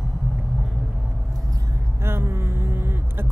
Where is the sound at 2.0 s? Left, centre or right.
Right.